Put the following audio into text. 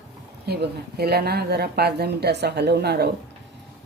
हे बघा, ह्याला ना जरा 5-10 मिनटं असं हलवणार आहोत.